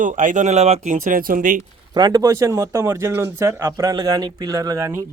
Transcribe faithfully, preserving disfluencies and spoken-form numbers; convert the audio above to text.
ఐదో నెల వరకు ఇన్సూరెన్స్ ఉంది. ఫ్రంట్ పొజిషన్ మొత్తం ఒరిజినల్ ఉంది సార్. అప్రాన్లు కానీ, పిల్లర్లు కానీ.